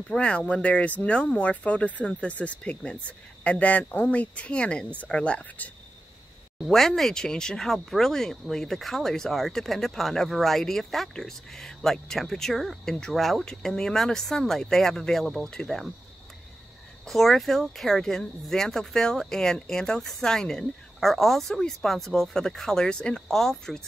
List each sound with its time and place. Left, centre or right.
0.1 s speech: centre
6.6 s speech: centre
17.0 s speech: centre